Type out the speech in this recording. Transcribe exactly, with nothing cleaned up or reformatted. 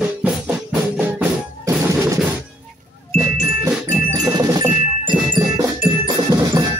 (no speech)